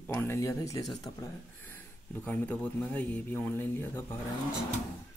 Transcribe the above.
Online लिया था इसलिए सस्ता पड़ा है, दुकान में तो बहुत महंगा। ये भी ऑनलाइन लिया था 12 इंच।